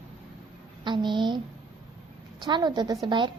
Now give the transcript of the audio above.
आणि छान होतं तसं बाहेर.